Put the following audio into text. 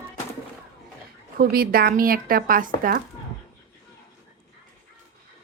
খুবই দামি একটা পাস্তা।